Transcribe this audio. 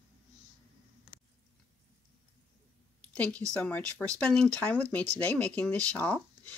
Thank you so much for spending time with me today making this shawl.